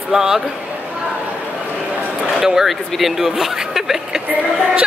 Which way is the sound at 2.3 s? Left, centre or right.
Centre.